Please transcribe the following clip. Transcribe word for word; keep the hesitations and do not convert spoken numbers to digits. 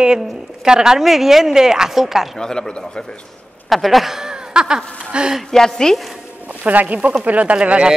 Cargarme bien de azúcar. Me va a hacer la pelota a los jefes. La pelota. Y así, pues aquí poco pelota le vas a hacer.